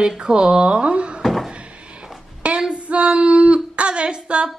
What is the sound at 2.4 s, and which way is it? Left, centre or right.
Female singing, right.